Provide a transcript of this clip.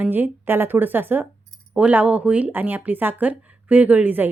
म्हणजे त्याला थोडंसं असं ओलावा होईल आणि आपली साखर विरघळली जाईल.